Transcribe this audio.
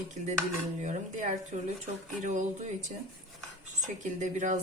Şekilde dilimliyorum. Diğer türlü çok iri olduğu için şu şekilde biraz.